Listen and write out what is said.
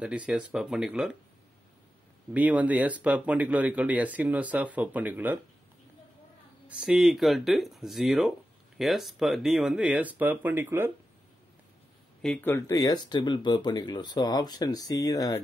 That is S perpendicular. B வந்து S perpendicular equal to S inverse of perpendicular. C equal to 0. D வந்து S perpendicular equal to S triple perpendicular. So option C.